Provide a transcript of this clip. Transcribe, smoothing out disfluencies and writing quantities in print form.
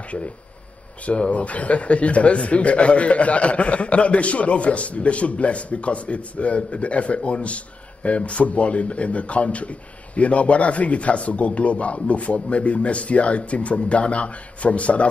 Actually. So you don't seem to agree with that. No, they should, obviously. They should bless because it's the FA owns football in the country. You know, but I think it has to go global. Look for maybe next year a team from Ghana, from South